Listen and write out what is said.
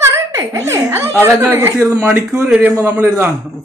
പറയണ്ടേ, അല്ലേ? അതങ്ങനെ കുത്തിയിരുന്ന് മണിക്കൂർ കഴിയുമ്പോൾ നമ്മൾ എഴുതാം.